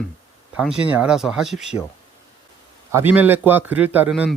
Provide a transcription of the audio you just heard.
당신이 알아서 하십시오. 아비멜렉과 그를 따르는